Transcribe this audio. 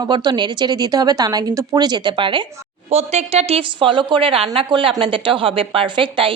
অনবরত নেড়ে চেড়ে দিতে হবে, তা না কিন্তু পুড়ে যেতে পারে। প্রত্যেকটা টিপস ফলো করে রান্না করলে আপনাদেরটাও হবে পারফেক্ট। তাই।